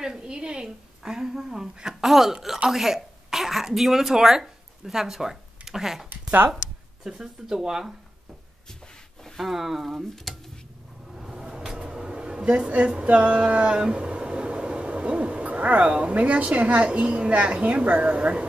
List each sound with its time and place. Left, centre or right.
0.0 s a woman's voice: centre
7.1 s a woman's voice: centre
9.4 s speech: centre
11.1 s a sound: centre; by 13.7 s right
13.7 s speech: right